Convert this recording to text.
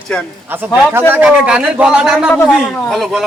আচ্ছা দেখা যাক, আগে গানের গলাটা আমরা বুঝি। ভালো গলা।